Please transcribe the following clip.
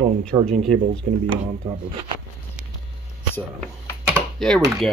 Phone charging cable is going to be on top of it. So, there we go.